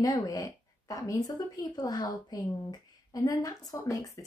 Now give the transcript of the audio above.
Know it, that means other people are helping. And then that's what makes the